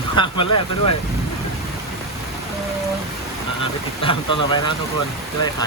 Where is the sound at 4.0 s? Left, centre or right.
Centre.